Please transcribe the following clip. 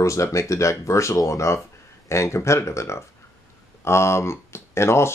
That make the deck versatile enough and competitive enough. And also,